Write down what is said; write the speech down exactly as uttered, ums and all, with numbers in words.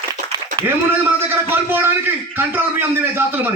ఏమున్నది మన దగ్గర కోల్పోవడానికి? కంట్రోల్ బియ్యం తినే జాతులు మరి.